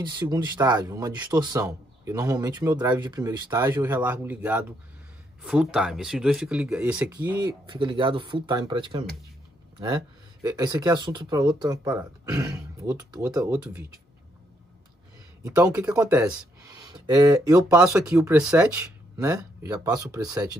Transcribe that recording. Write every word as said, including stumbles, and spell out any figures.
De segundo estágio, uma distorção. E normalmente o meu drive de primeiro estágio eu já largo ligado full time. Esses dois ficam ligados, esse aqui fica ligado full time praticamente, né? Esse aqui é assunto para outra parada, outro, outra, outro vídeo. Então o que que acontece? É, eu passo aqui o preset, né? Eu já passo o preset.